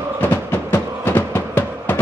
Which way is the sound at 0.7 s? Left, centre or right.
Left.